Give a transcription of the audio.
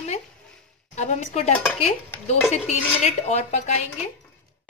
अब हम इसको ढक के 2 से 3 मिनट और पकाएंगे।